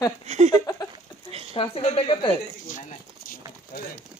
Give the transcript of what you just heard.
ଖାସି ଗୋଟେ କେତେ?